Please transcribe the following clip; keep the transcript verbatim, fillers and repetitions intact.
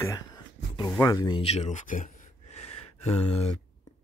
Próbowałem wymienić żarówkę.